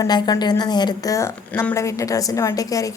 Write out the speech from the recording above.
ഉണ്ടാക്കിക്കൊണ്ടിരുന്ന നേരത്ത് നമ്മുടെ വീടിന്റെ ടെറസിന്റെ മണ്ടയിൽ കയറി.